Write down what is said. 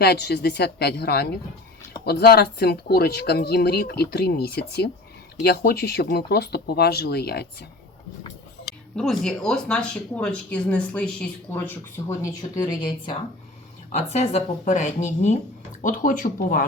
65 грамів. От зараз цим курочкам їм рік і 3 місяці. Я хочу, щоб ми просто поважили яйця. Друзі, ось наші курочки знесли 6 курочок, сьогодні 4 яйця. А це за попередні дні. От хочу поважити.